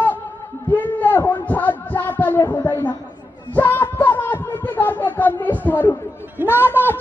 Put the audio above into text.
दिलले हुन्छ, जातले हुँदैन। जातको राजनीति गर्ने कम्युनिस्टहरू नाना।